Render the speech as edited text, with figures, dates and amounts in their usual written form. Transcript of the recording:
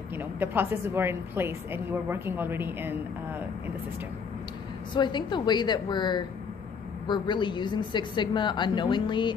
The processes were in place and you were working already in the system? So I think the way that we're really using Six Sigma unknowingly.